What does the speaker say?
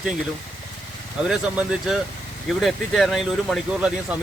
എങ്കിലും അവരെ സംബന്ധിച്ച് ഇവിടെ എത്തിച്ചേരണമെങ്കിൽ ഒരു മണിക്കൂറിലധികം സമയം.